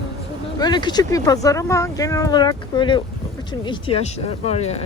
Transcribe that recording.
Böyle küçük bir pazar ama genel olarak böyle bütün ihtiyaçlar var yani.